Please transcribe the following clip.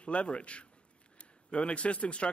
Leverage. We have an existing structure.